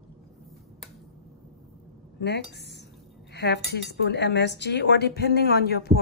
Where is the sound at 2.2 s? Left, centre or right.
Left.